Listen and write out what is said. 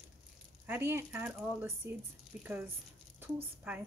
I didn't add all the seeds because too spicy.